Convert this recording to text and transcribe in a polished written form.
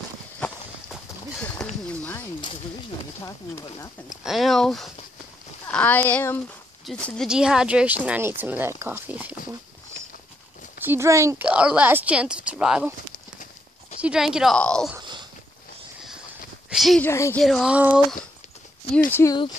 I think you're losing your mind. You're delusional. You're talking about nothing. I know. I am. Due to the dehydration, I need some of that coffee if you want. She drank our last chance of survival. She drank it all. She drank it all. YouTube.